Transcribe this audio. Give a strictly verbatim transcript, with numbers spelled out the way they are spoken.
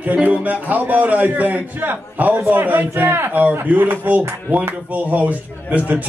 Can you imagine? How about I thank, how about I thank our beautiful, wonderful host, Mister